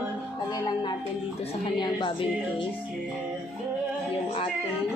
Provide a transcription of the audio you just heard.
Lagay lang natin dito sa kanyang bobbin case yung ating